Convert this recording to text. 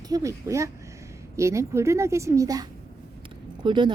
키우고 있고요. 얘는 골드너겟입니다.